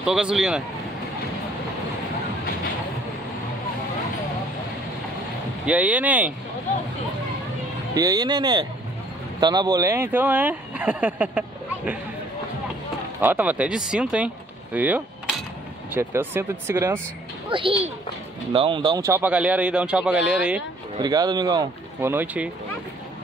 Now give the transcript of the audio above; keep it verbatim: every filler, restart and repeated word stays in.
Tô gasolina. E aí, neném? E aí, nenê? Tá na bolé então, é? Ó, tava até de cinto, hein? Viu? Tinha até o cinto de segurança. Dá um, dá um tchau pra galera aí, dá um tchau pra galera aí. Obrigado, amigão. Boa noite aí.